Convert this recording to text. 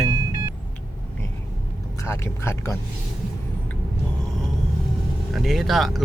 นี่ต้องคาดเข็มขัดก่อน อันนี้จะ